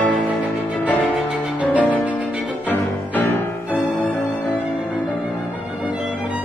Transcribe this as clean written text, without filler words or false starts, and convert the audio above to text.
(no speech)